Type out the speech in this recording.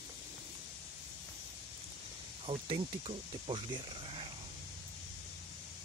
Auténtico de posguerra.